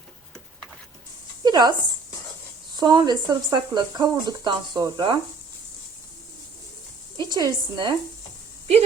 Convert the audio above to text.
Biraz soğan ve sarımsakla kavurduktan sonra içerisine bir